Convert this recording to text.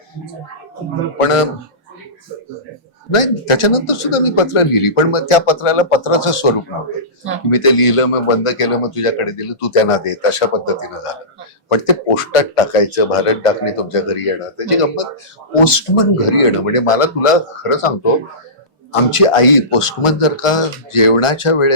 पण नाही, त्याच्यानंतर सुद्धा मी पत्र लिहिली, पण मग त्या पत्राला पत्राचं स्वरूप नव्हतं की मी ते लिहिलं, मग बंद केलं, मग तुझ्याकडे दिलं, तू त्यांना दे, तशा पद्धतीनं झालं. पण ते पोस्टात टाकायचं, भारत डाकने तुमच्या घरी येणं, त्याची गंमत, पोस्टमन घरी येणं म्हणजे मला तुला खरं सांगतो, आमची आई पोस्टमन जर का जेवणाच्या वेळेला.